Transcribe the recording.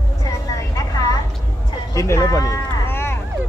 เชิญเลยนะคะ เชิญ กินได้เลยบ่นี่ ค่ะ